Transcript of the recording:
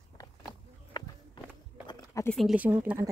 At least English yung kinakanta.